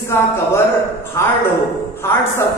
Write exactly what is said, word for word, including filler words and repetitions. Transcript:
का cover hard हो, hard.